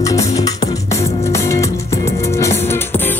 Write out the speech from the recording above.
(no speech)